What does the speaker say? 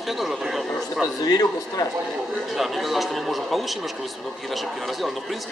Я тоже Это зверюга страшная. Да, мне казалось, что мы можем получше немножко выступить, но какие-то ошибки надо сделать, но в принципе.